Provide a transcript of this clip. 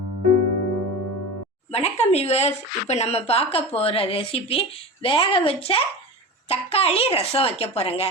வணக்கம் வியூவர்ஸ், இப்போ நம்ம பார்க்க போகிற ரெசிபி வேக வச்ச தக்காளி ரசம் வைக்க போகிறேங்க.